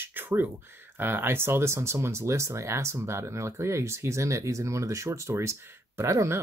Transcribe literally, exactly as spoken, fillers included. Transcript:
True. Uh, I saw this on someone's list and I asked them about it, and they're like, oh yeah, he's, he's in it. He's in one of the short stories, but I don't know.